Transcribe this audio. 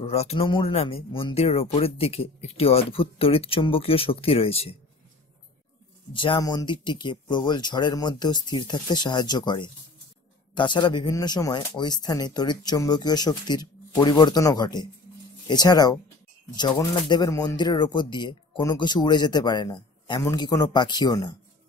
রত্নমূর নামে মন্দিরের ওপরের দিকে একটি অদ্ভুত তড়িৎচুম্বকীয় শক্তি রয়েছে, যা মন্দিরটিকে প্রবল ঝড়ের মধ্যেও স্থির থাকতে সাহায্য করে। তাছাড়া বিভিন্ন সময় ওই স্থানে তড়িৎচুম্বকীয় শক্তির পরিবর্তনও ঘটে। এছাড়াও জগন্নাথ দেবের মন্দিরের ওপর দিয়ে কোনো কিছু উড়ে যেতে পারে না, এমনকি কোনো পাখিও না।